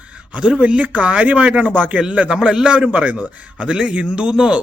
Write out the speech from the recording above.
അതൊരു വലിയ കാര്യമായിട്ടാണ് ബാക്കി നമ്മളെല്ലാവരും പറയുന്നത്. അതിൽ ഹിന്ദുന്നോ